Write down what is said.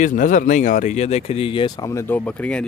नज़र नहीं आ रही। ये देखें जी, ये सामने दो बकरियां।